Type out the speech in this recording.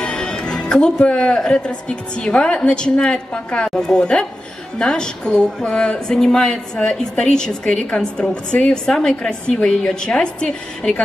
Клуб «Ретроспектива» начинает показ года. Наш клуб занимается исторической реконструкцией в самой красивой ее части.